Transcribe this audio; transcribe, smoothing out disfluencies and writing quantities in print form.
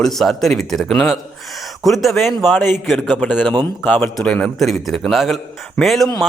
போலீசார் தெரிவித்திருக்கின்றனர். குறித்த வேன் வாடகைக்கு எடுக்கப்பட்டது எனவும் காவல்துறையினர் தெரிவித்திருக்கிறார்கள். மேலும்